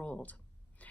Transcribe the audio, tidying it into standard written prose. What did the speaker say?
Old.